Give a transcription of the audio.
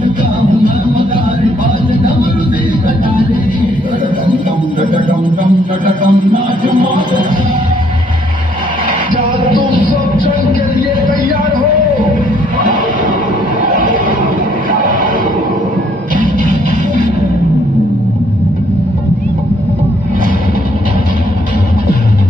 क्या तुम सब जंग के लिए तैयार हो?